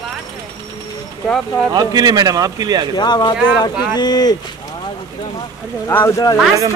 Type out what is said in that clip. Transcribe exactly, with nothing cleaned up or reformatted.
क्या बात आपके लिए मैडम, आपके लिए आगे। क्या बात है राखी जी। हाँ उधर।